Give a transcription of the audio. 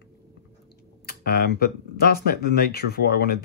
But that's not the nature of what I wanted